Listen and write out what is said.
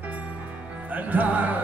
And I.